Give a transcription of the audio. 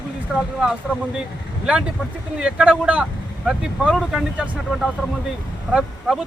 తీసుకురావాల్సిన అవసరం ఉంది. ఇలాంటి పరిస్థితులను ఎక్కడ కూడా ప్రతి పౌరుడు ఖండించాల్సినటువంటి అవసరం ఉంది. ప్రభుత్వం.